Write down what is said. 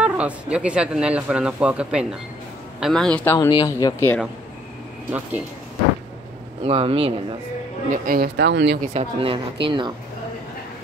Perros. Yo quisiera tenerlos, pero no puedo, qué pena. Además en Estados Unidos yo quiero. No aquí. Wow, mírenlos. En Estados Unidos quisiera tenerlos, aquí no.